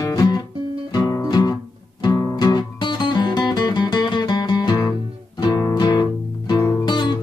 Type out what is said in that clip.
(no speech)